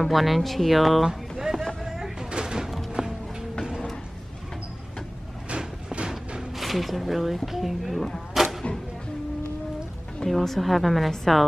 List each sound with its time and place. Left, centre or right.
0.0 s speech: centre
1.4 s run: centre
1.8 s music: centre
5.6 s music: centre
6.5 s speech: centre
8.4 s a sound: centre
10.2 s speech: centre